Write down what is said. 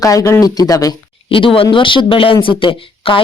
ಕಾಯಿಗಳು ನಿಂತಿದಾವೆ. ಇದು ಒಂದ್ ವರ್ಷದ ಬೆಳೆ ಅನ್ಸುತ್ತೆ. ಕಾಯಿ.